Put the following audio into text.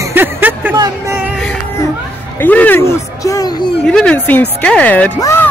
My man! You didn't seem scared.